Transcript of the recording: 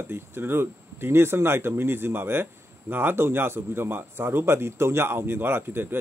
ကျွန်တော်တို့ဒီနေ့7နာရီ10မိနစ်စီမှာပဲ5-3ညဆိုပြီးတော့မှဇာတို့ပတ်တီ3ညအောင်မြင်သွားတာဖြစ်တဲ့အတွက်။